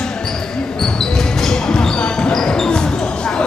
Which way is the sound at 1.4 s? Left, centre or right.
Centre.